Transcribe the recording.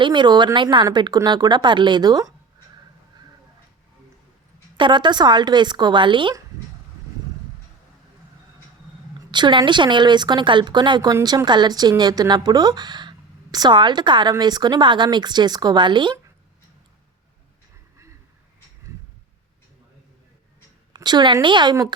మీరు over night నానబెట్టుకున్నా కూడా పర్లేదు. తర్వాత సాల్ట్ వేసుకోవాలి. చూడండి, శనగలు వేసుకొని కలుపుకొని అవి కొంచెం కలర్ చేంజ్ అవుతున్నప్పుడు సాల్ట్, కారం వేసుకొని బాగా మిక్స్ చేసుకోవాలి. చూడండి, అవి.